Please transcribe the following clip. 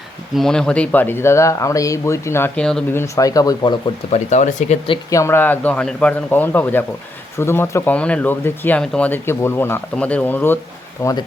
মনে হতেই পারে যে দাদা, আমরা এই বইটি না কিনেও তো বিভিন্ন সহায়িকা বই ফলো করতে পারি, তাহলে সেক্ষেত্রে কি আমরা একদম 100% কমন পাবো? দেখো, শুধুমাত্র কমনের লোভ দেখিয়ে আমি তোমাদেরকে বলবো না, তোমাদের অনুরোধ, তোমাদের।